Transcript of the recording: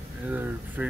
Either.